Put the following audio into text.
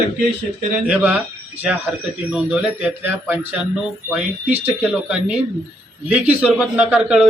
टक्के शेतकऱ्यांनी हे बा, ज्या हरकती नोंदवल्या त्यातल्या 95.30% लोकांनी लेखी स्वरूपात नकार कळवला.